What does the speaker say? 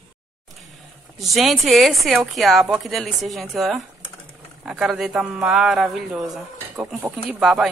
Gente, esse é o quiabo. Olha que delícia, gente, olha. A cara dele tá maravilhosa. Ficou com um pouquinho de baba.